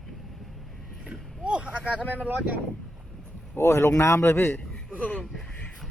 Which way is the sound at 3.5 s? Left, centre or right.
Left.